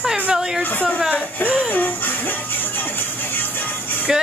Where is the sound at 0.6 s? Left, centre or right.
Left.